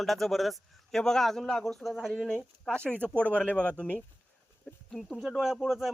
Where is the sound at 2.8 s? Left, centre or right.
Right.